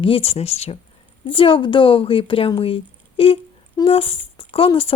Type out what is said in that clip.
Міцністю, дзьоб довгий прямий і конусоподібний.